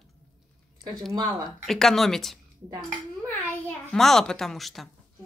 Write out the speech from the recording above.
Скажи, мало. Экономить. Да. Мало, потому что.